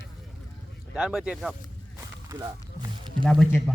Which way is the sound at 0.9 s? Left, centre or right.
Centre.